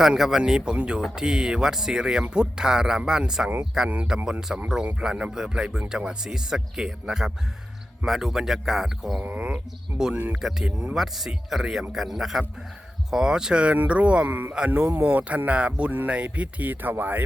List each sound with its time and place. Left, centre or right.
0.0 s speech: centre
4.3 s a man's voice: centre
9.2 s speech: right
10.3 s a man's voice: centre
10.7 s speech: centre
10.9 s a man's voice: centre; by 14.5 s right
14.5 s speech: centre